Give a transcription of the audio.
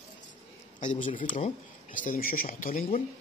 ادي base elevator اهو، هستخدم الشاشة احطها lingual.